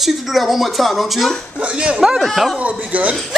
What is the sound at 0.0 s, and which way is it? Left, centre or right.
Speech, centre.